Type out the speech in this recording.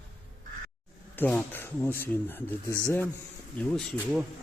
Так, ось він ДДЗ, і ось його.